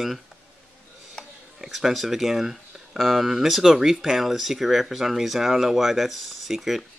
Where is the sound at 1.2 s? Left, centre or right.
Centre.